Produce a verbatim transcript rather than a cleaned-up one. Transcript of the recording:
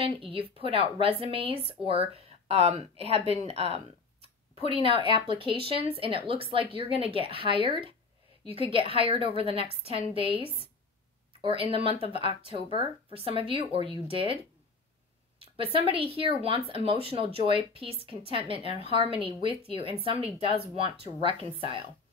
You've put out resumes or um, have been um, putting out applications, and it looks like you're gonna get hired. You could get hired over the next ten days or in the month of October for some of you, or you did. But somebody here wants emotional joy, peace, contentment, and harmony with you, and somebody does want to reconcile.